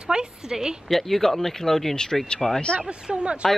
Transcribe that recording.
Twice today. Yeah, you got a Nickelodeon streak twice. That was so much fun. I